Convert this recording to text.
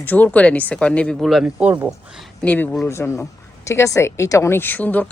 জোর করে নিছে, কয় নেভি ব্লু আমি পরবো, নেভি ব্লুর জন্য, ঠিক আছে। এটা অনেক সুন্দর।